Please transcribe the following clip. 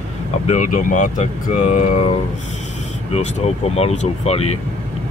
A byl doma, tak byl z toho pomalu zoufalý.